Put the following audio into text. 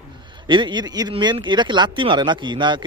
এর মেন এরা কি লাত্তি মারে নাকি না?